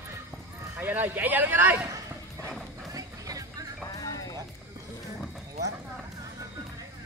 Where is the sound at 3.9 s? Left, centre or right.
Left.